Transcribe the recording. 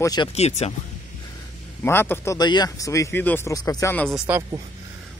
Початківцям. Багато хто дає в своїх відео з Трускавця на заставку.